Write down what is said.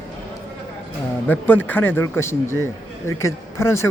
몇 번 칸에 넣을 것인지 이렇게 파란색.